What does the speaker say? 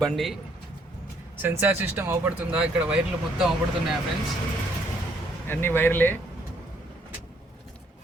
బండి sensor system అవపడుతుందా? ఇక్కడ వైర్లు మొత్తం అవపడుతున్నాయా ఫ్రెండ్స్? అన్ని వైర్లే.